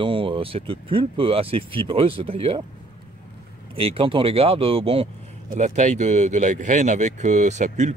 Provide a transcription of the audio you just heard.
Cette pulpe assez fibreuse d'ailleurs. Et quand on regarde, bon, la taille de la graine avec sa pulpe,